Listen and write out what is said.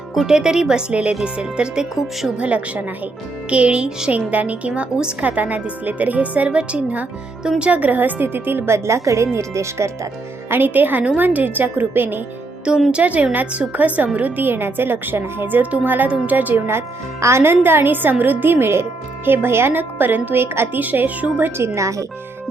कुठेतरी बसलेले दिसेल तर ते खूप शुभ लक्षण आहे. केळी, शेंगदाणे किंवा ऊस खाताना दिसले तर हे सर्व चिन्ह तुमच्या ग्रहस्थितीतील बदलाकडे निर्देश करतात आणि ते हनुमानजींच्या कृपेने तुमच्या जीवनात सुख समृद्धी येण्याचे लक्षण आहे. जर तुम्हाला तुमच्या जीवनात आनंद आणि समृद्धी मिळेल, हे भयानक परंतु एक अतिशय शुभ चिन्ह आहे.